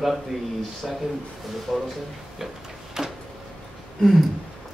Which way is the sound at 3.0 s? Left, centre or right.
Right.